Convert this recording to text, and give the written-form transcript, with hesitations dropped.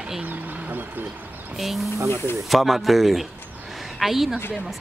En Fama TV. Fama TV. Ahí nos vemos.